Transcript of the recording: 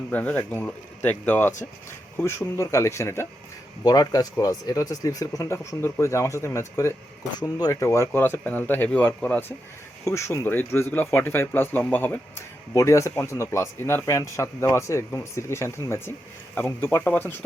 ব্র্যান্ডের একদম ট্যাগ দেওয়া আছে। খুবই সুন্দর কালেকশন এটা, বরাট কাজ করা আছে। এটা হচ্ছে স্লিভসের পোর্শনটা, খুব সুন্দর করে জামার সাথে ম্যাচ করে খুব সুন্দর একটা ওয়ার্ক করা আছে। প্যানেলটা হেভি ওয়ার্ক করা আছে, খুবই সুন্দর। এই ড্রেসগুলো 45+ লম্বা হবে, বডি আছে 55+, ইনার প্যান্ট সাথে দেওয়া আছে, একদম সিল্কি শ্যান্টেন ম্যাচিং। এবং দুপাট্টা পাচ্ছেন।